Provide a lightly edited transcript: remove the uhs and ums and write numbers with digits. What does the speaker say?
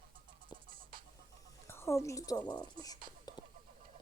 Havlu da varmış burada.